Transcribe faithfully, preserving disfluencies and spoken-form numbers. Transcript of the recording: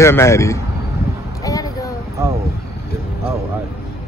Yeah, Maddie. I gotta go. Oh. Oh, all right.